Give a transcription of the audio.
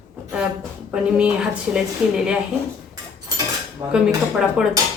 पण मी हातशिलाईच केलेली आहे. कमी कपडा पडतो.